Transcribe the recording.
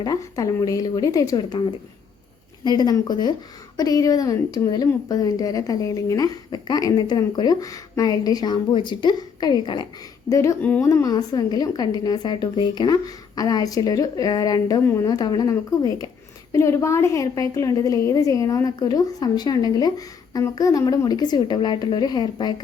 തലമുടിയിൽ കൂടി തേച്ച് കൊടുത്താൽ മതി. എന്നിട്ട് നമുക്കത് ഒരു 20 മിനിറ്റ് മുതൽ 30 മിനിറ്റ് വരെ തലയിലിങ്ങനെ വെക്കാം. എന്നിട്ട് നമുക്കൊരു മൈൽഡ് ഷാമ്പു വെച്ചിട്ട് കഴുകിക്കളയാം. ഇതൊരു 3 മാസമെങ്കിലും കണ്ടിന്യൂസ് ആയിട്ട് ഉപയോഗിക്കണം. അത് ആഴ്ചയിലൊരു 2-ഓ 3-ഓ തവണ നമുക്ക് ഉപയോഗിക്കാം. പിന്നെ ഒരുപാട് ഹെയർ പാക്കുകളുണ്ട്. ഇതിൽ ഏത് ചെയ്യണമെന്നൊക്കെ ഒരു സംശയം ഉണ്ടെങ്കിൽ നമുക്ക് നമ്മുടെ മുടിക്ക് സ്യൂട്ടബിൾ ആയിട്ടുള്ളൊരു ഹെയർ പാക്ക്.